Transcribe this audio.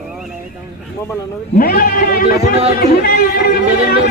మూడవ రౌండ్ పూర్తి చేసుకున్నాయి. 7.